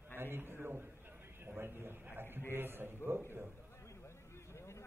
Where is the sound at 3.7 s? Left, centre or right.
Left.